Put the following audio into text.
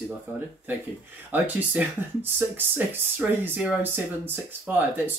Like I did. Thank you. 027 663 0765. That's